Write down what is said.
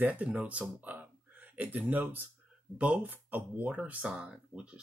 That denotes it denotes both a water sign, which is